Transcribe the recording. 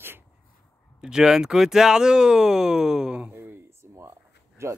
John Cotardo. Eh oui, c'est moi, John.